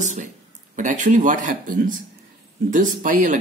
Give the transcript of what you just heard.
This way. But actually what happens, this pi